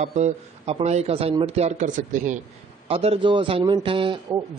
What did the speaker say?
आप अपना एक असाइनमेंट तैयार कर सकते हैं। अदर जो असाइनमेंट हैं।